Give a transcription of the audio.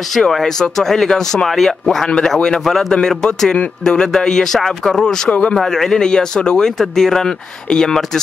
Oo ay haysato xilligan Soomaaliya. Waxaan Madaxweyne Vladimir Putin, dowladda iyo shacabka Ruushka uga mahadcelinayaa soo dhoweynta diiran iyo marti.